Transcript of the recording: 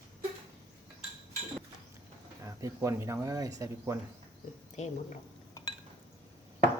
พริกป่นพี่น้องเอ้ย ใส่พริกป่น เทหมดแล้ว